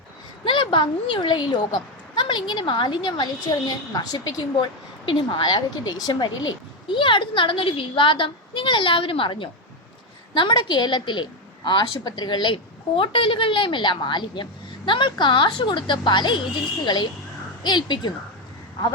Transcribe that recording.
നല്ല ഭംഗിയുള്ള ഈ ലോകം നമ്മൾ ഇങ്ങനെ മാലിന്യം വലിച്ചെറിഞ്ഞ് നശിപ്പിക്കുമ്പോൾ പിന്നെ മാലാഖയ്ക്ക് ദേഷ്യം വരില്ലേ? ഈ അടുത്ത് നടന്നൊരു വിവാദം നിങ്ങളെല്ലാവരും അറിഞ്ഞോ? നമ്മുടെ കേരളത്തിലെ ആശുപത്രികളിലെയും ഹോട്ടലുകളിലെയും എല്ലാം മാലിന്യം നമ്മൾ കാശ് കൊടുത്ത് പല ഏജൻസികളെയും ഏൽപ്പിക്കുന്നു. അവർ.